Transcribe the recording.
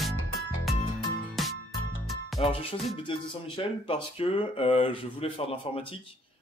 Alors j'ai choisi le BTS de Saint-Michel parce que je voulais faire de l'informatique.